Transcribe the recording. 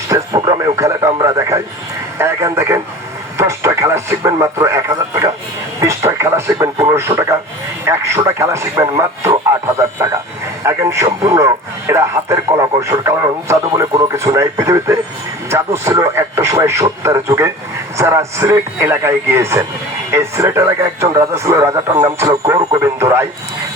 Stage প্রোগ্রামেও খেলাটা আমরা দেখাই। এখন দেখেন, 10টা খেলা শিখবেন মাত্র 1000 টাকা, 20টা খেলা শিখবেন 1500 টাকা, 100টা খেলা শিখবেন মাত্র 8000 টাকা। এখন সম্পূর্ণ এটা হাতের কলা কৌশল, কারণ জাদু বলে কোনো কিছু নাই পৃথিবীতে। জাদু ছিল একটা সময় সত্যের যুগে, যারা সিলেট এলাকায় গিয়েছেন। এই সিলেট এলাকায় একজন রাজা ছিল, রাজাটার নাম ছিল গৌর গোবিন্দ রায়।